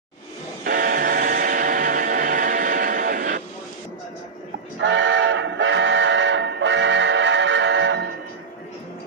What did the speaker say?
(no speech)